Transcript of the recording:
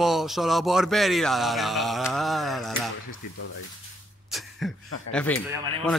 Solo por Peri, la, la, la, la, la, la. Es extintor de ahí. En fin. Bueno,